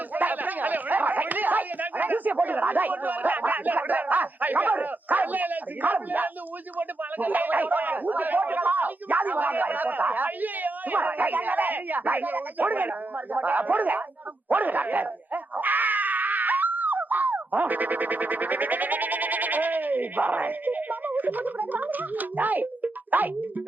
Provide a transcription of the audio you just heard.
டேய், டேய், ஊசியை போட்டுக்கடா, டேய். காலை புடியா. ஊசி போட்டு பழக்கம். டேய், ஊசி போட்டுக்கடா. வியாதி வராதுடா, இது போட்டா. சும்மா, டேய், டேய், போடுங்க. போடுங்க. போடுங்க டாக்டர். ஏய், வரேன். டேய், டேய்.